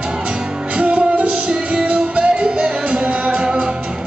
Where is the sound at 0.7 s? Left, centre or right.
Right.